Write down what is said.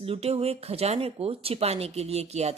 लुटे हुए खजाने को छिपाने के लिए किया।